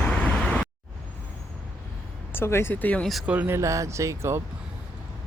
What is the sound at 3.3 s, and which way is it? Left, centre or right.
Speech, right.